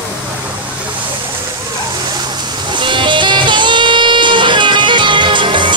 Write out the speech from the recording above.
(no speech)